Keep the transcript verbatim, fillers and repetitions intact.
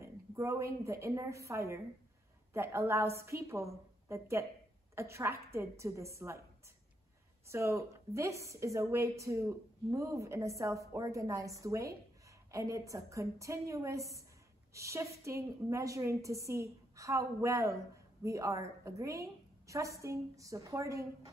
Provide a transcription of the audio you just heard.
Growing the inner fire that allows people that get attracted to this light. So this is a way to move in a self-organized way, and it's a continuous shifting, measuring to see how well we are agreeing, trusting, supporting,